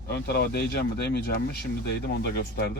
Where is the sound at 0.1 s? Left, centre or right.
Left.